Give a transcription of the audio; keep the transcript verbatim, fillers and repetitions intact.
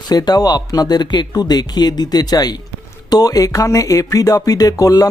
সেটাও আপনাদেরকে একটু দেখিয়ে দিতে চাই। তো এখানে এফিডাভিটে কল্যাণ।